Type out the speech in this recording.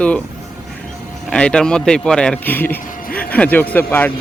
এটার মধ্যেই পড়ে আর কি, জোকসে পার্ট।